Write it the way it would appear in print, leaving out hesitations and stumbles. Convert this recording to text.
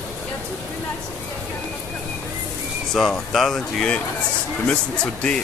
So, da sind die Gates. Wir müssen zu D.